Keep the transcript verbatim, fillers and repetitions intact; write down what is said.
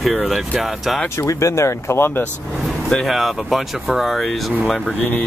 Here they've got, uh, actually we've been there in Columbus. They have a bunch of Ferraris and Lamborghinis.